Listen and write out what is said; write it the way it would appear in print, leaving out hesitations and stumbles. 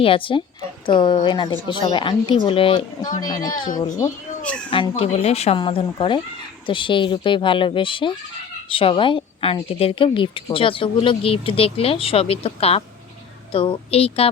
আছে। তো এনাদেরকে সবাই আন্টি বলে, মানে কি বলবো, আন্টি বলে সম্বোধন করে। তো সেই রূপেই ভালোবেসে সবাই আন্টিদেরকেও গিফট করে। যতগুলো গিফট দেখলে সবই তো কাপ। তো এই কাপ।